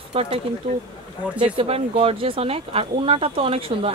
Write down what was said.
পার্টটা কিন্তু দেখতে পারেন গর্জিয়াস অনেক, আর ওড়নাটা তো অনেক সুন্দর।